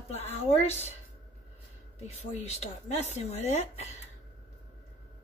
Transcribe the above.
Couple of hours before you start messing with it.